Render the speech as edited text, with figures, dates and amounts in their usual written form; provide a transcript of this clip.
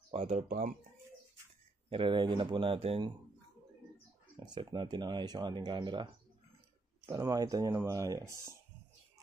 Water pump. I-ready na po natin. Set natin ng ayos yung ating camera para makita nyo na maayos.